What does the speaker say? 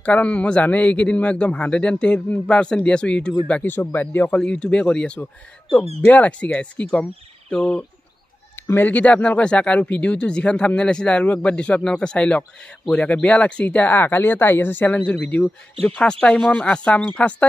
কাৰণ মই জানে এইকেইদিন মই একদম 110% দি আছোঁ ইউটিউবত, বাকী চব বাদ দি অকল ইউটিউবে কৰি আছোঁ। তো বেয়া লাগছি গাইজ, কি ক'ম। তো মেইলকেইটা আপোনালোকে চাওক আৰু ভিডিঅ'টো যিখন থামনেল আছিলে আৰু একবাৰ দিছোঁ, আপোনালোকে চাই লওক বঢ়িয়াকৈ। বেয়া লাগছে। এতিয়া কালি এটা আহি আছে চেলেঞ্জৰ ভিডিঅ', এইটো first time on Assam, first time.